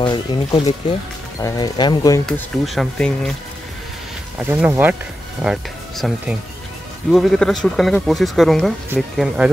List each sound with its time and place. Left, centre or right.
0.0 s speech: centre
2.2 s speech: centre
4.4 s speech: centre